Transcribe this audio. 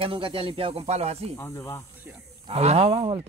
Que nunca te has limpiado con palos así. ¿A dónde va? Allá abajo.